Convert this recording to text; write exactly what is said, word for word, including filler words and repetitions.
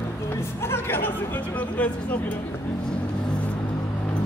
Dois. Aquela segunda de três que só.